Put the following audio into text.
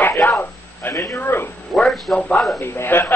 Back out. I'm in your room. Words don't bother me, man.